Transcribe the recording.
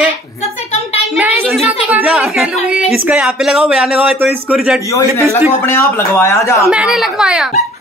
सबसे कम टाइम में मैं इसके साथ दोबारा नहीं खेलूंगी। इसका यहाँ पे लगाओ, यहाँ लगाओ तो इसको रिजेक्ट। लिपस्टिक अपने आप लगवाया जा। मैंने लगवाया।